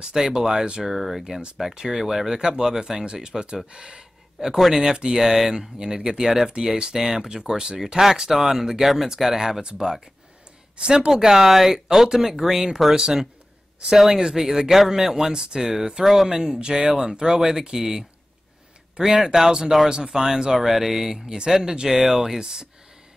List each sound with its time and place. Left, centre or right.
0.1 s speech: right
0.8 s speech: centre
2.3 s speech: right
10.8 s speech: right
11.1 s speech: centre
13.9 s speech: centre
20.5 s speech: centre
22.4 s speech: right